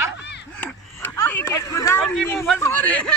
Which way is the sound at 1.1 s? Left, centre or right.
Centre.